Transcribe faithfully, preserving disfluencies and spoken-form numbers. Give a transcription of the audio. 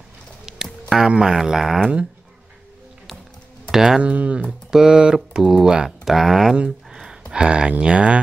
Amalan dan perbuatan hanya.